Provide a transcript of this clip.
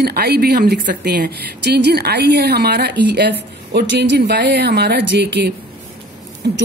आई भी हम लिख सकते हैं। चेंज इन आई है हमारा EF और change in Y है हमारा JK।